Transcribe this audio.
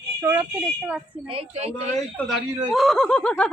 সৌরভকে দেখতে পাচ্ছি না। এই তো দাঁড়িয়ে রয়েছে।